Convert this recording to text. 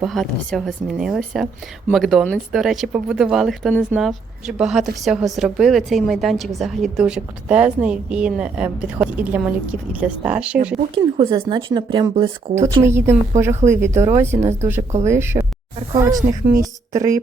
Багато всього змінилося. Макдональдс, до речі, побудували, хто не знав. Дуже багато всього зробили. Цей майданчик взагалі дуже крутезний. Він підходить і для малюків, і для старших. На букінгу зазначено прям блискуче. Тут ми їдемо по жахливій дорозі, нас дуже колише. Парковочних місць три.